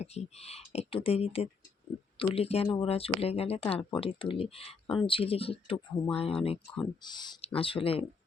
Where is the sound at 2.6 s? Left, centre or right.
Centre.